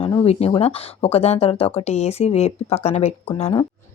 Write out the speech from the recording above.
వీటిని కూడా ఒకదాని తర్వాత ఒకటి వేసి వేపి పక్కన పెట్టుకున్నాను.